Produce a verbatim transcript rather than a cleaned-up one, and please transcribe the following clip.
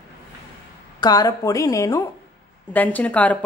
కారపొడి నేను దంచిన కారపొడి.